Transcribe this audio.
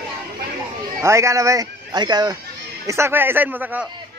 Ay, ka na ba? Ay, ka. Isa kuya, isahin mo sa ko.